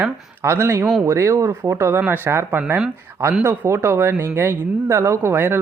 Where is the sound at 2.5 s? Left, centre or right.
Right.